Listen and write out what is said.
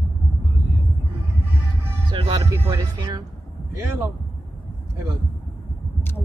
So there's a lot of people at his funeral? Hello. Hey, bud.